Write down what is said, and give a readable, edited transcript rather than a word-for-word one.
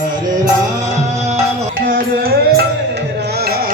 Hare Ram Hare.